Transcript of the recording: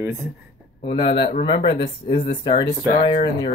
Well, no, that remember this is the Star Destroyer in the